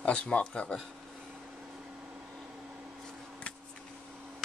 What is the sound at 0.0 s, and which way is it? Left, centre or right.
Speech, left.